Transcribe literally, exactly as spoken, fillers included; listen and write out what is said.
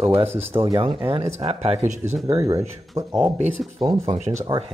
O S is still young and its app package isn't very rich, but all basic phone functions are